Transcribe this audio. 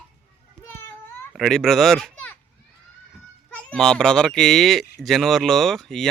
Ready brother? మా బ్రదర్కి జనవరిలో.